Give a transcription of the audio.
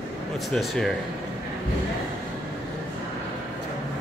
What's this here?